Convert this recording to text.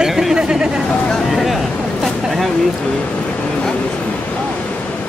Yeah. I have this.